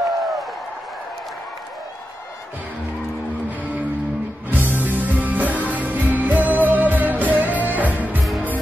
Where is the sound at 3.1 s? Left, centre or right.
Left.